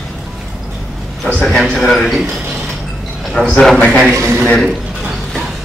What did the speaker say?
Professor Hemchandra Reddy, Professor of Mechanical Engineering.